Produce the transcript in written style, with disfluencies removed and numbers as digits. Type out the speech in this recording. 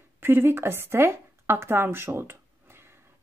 Pürüvik asite aktarmış oldu.